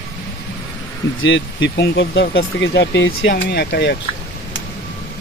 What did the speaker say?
যে দীপঙ্করদার কাছ থেকে যা পেয়েছি আমি একাই 100।